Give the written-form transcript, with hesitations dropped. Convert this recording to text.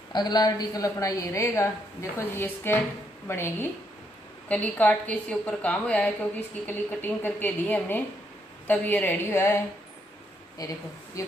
अगला आर्टिकल अपना ये रहेगा। देखो जी, ये स्कर्ट बनेगी, कली काट के इसके ऊपर काम होया है, क्योंकि इसकी कली कटिंग करके दी है हमने, तब ये रेडी हुआ है। ये देखो, ये।